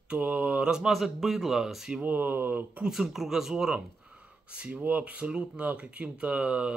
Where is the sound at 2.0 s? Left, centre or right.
Right.